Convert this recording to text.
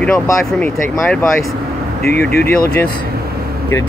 You don't buy from me, take my advice, do your due diligence, get a